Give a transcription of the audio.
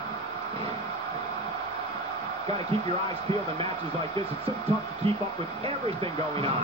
Got to keep your eyes peeled in matches like this. It's so tough to keep up with everything going on.